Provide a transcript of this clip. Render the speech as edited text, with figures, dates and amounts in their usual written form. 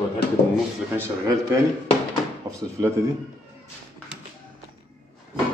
اتاكد من النص اللي كان شغال تاني، افصل الفلاته دي.